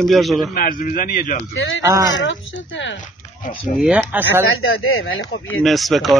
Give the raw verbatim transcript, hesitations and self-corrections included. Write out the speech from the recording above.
بیار جلو. مرز می‌زنی یه جلد. چرا خراب شده؟ یه عسل. عسل داده ولی خب یه نصف کار.